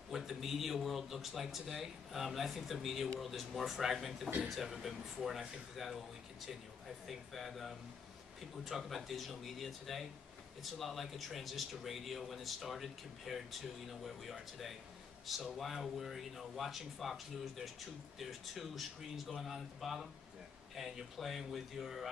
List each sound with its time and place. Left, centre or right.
0.1 s speech: centre